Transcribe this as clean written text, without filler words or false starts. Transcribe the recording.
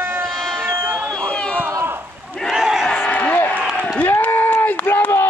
Jest! Brawo!